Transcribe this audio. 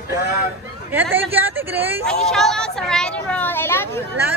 Yeah, thank you, Ate Grace. Ay, shout out sa Ride and Roll. I love you. Love.